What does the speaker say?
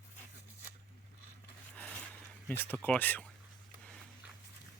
Місто Косів.